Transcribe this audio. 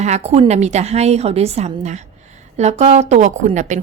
นะคะคุณนะมีแต่ให้เขาด้วยซ้ำนะ แล้วก็ตัวคุณนะเป็น